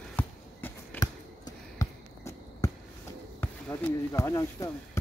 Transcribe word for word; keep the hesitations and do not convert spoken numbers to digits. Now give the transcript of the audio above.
나중에 이거 안양시장.